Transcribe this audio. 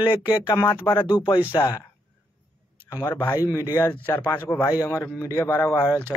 लेके कमात बारा दू पैसा। हमर भाई मीडिया, चार पांच गो भाई हमर मीडिया बारा वायरल।